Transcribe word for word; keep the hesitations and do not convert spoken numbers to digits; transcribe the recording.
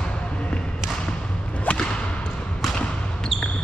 (no speech)